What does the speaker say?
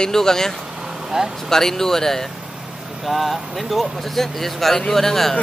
Rindu Kang ya? Hah? Suka rindu ada ya? Suka rindu maksudnya? Iya, suka rindu ada nggak?